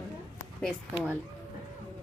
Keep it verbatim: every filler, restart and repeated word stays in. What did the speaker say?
వేసుకోవాలి.